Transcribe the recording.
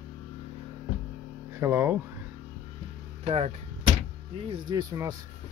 Hello. Так, и здесь у нас.